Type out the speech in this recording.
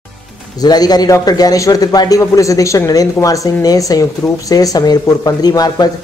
जिलाधिकारी डॉक्टर ज्ञानेश्वर त्रिपाठी व पुलिस अधीक्षक नरेंद्र कुमार सिंह ने संयुक्त रूप से समेरपुर पंद्री मार्ग पर